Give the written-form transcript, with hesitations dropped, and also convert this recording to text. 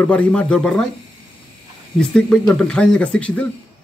Dorbar Hima, Dorbar Raid. Ngi stick beit ban pynkhlaiñ ïa ka Sixth Schedule.